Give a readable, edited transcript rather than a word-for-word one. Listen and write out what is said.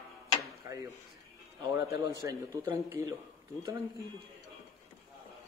Se me ha caído. Ahora te lo enseño. Tú tranquilo, tú tranquilo.